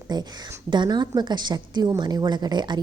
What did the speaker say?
ಧನಾತ್ಮಕ ಶಕ್ತಿಯು ಮನೆ ಒಳಗಡೆ.